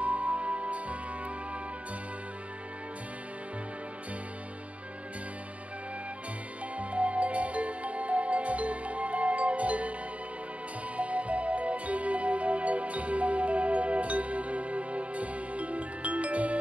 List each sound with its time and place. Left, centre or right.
0.0 s music: right
6.8 s music: right
11.0 s music: right